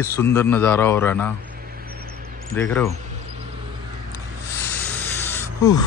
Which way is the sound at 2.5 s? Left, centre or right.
Centre.